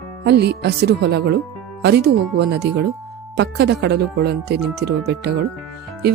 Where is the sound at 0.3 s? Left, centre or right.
Right.